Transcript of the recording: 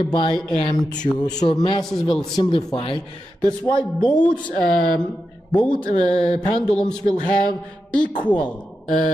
By M2. So masses will simplify. That's why both pendulums will have equal